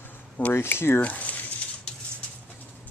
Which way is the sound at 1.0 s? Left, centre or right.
Left.